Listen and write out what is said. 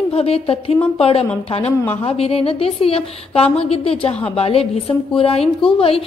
भवे तथिमं पड़मं ठानम महावीरेण देसियं कामगिद्दे जहां बाले भीषम कुराइम कुवई।